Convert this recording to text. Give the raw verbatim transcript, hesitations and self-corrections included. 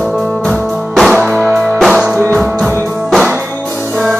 Sticky fingers.